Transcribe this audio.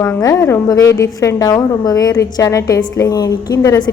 ரொம்பவே டிஃப்ரெண்ட்டாகவும் ரொம்பவே ரிச்சான டேஸ்ட்லேயும் இருக்குது. இந்த ரெசிபி.